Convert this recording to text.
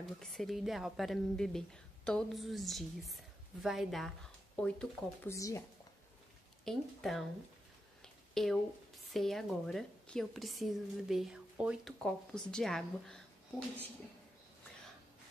Que seria ideal para mim beber todos os dias vai dar 8 copos de água. Então, eu sei agora que eu preciso beber 8 copos de água por dia.